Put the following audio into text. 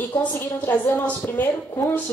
E conseguiram trazer o nosso primeiro curso.